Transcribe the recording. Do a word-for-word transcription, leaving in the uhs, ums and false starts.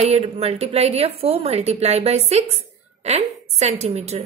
I had multiplied here four multiplied by six and centimeter.